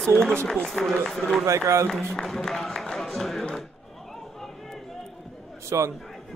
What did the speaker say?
De onderste pot voor de Noordwijker Houters. Sang.